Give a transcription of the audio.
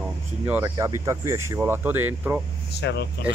Un signore che abita qui è scivolato dentro Si è rotto. E